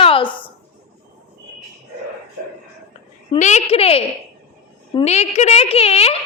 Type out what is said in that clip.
নেকড়ে। নেকড়েকে।